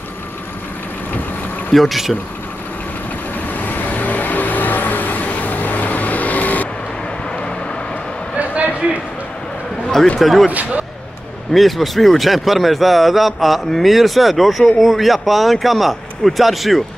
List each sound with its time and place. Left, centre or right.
1.7 s a man's voice: centre
3.5 s vehicle: left
8.4 s a sound: right
10.1 s a man's voice: centre
10.5 s speech: right
11.5 s a man's voice: centre